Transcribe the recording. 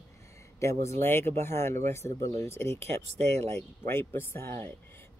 that was lagging behind the rest of the balloons, and it kept staying like right beside.